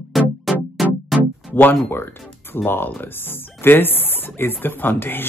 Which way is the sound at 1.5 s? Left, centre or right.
Left.